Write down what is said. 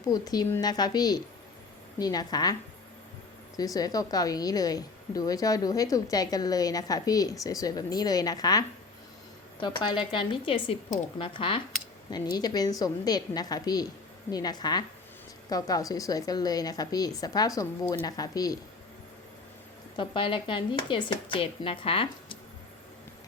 ปู่ทิมนะคะพี่ นี่นะคะ สวยๆเก่าๆอย่างนี้เลย ดูให้ชอบดูให้ถูกใจกันเลยนะคะ พี่สวยๆแบบนี้เลยนะคะ ต่อไปรายการที่ 76 นะคะ อันนี้จะเป็นสมเด็จนะคะพี่นี่นะคะ เก่าๆสวยๆกันเลยนะคะ พี่สภาพสมบูรณ์นะคะพี่ ต่อไปรายการที่ 77 นะคะ